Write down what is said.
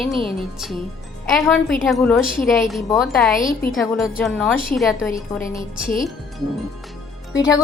নিয়ে নিচ্ছি। এখন পিঠাগুলো শিরায় দিব, তাই পিঠাগুলোর জন্য শিরা তৈরি করে নিচ্ছি। পিঠাগুলো।